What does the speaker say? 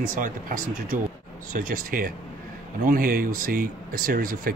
Inside the passenger door, so just here. And on here you'll see a series of figures.